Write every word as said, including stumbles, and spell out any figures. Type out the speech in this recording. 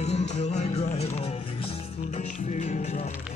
Until I drive all these foolish fears out.